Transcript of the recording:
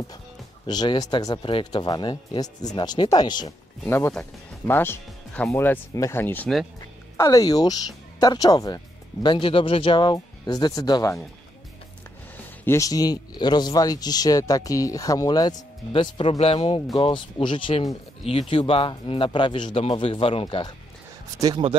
Że jest tak zaprojektowany, jest znacznie tańszy. No bo tak, masz hamulec mechaniczny, ale już tarczowy. Będzie dobrze działał? Zdecydowanie. Jeśli rozwali Ci się taki hamulec, bez problemu go z użyciem YouTube'a naprawisz w domowych warunkach. W tych modelach